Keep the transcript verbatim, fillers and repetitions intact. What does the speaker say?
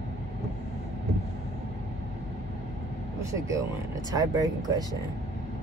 What's a good one? A tie-breaking question.